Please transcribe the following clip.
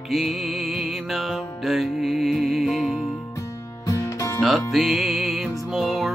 Of day, 'cause nothing's more.